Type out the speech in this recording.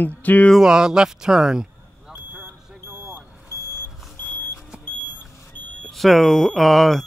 Do a left turn. Left turn signal on. So